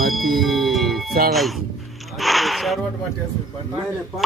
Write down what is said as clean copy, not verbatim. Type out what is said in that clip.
माती चाळायची. आणि चार वाट माती असेल पण. नाही.